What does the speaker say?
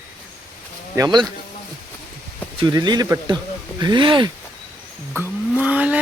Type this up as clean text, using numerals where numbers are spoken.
നമ്മൾ ചുരുളിയിൽ പെട്ടോ. ഗമ്മാലെ.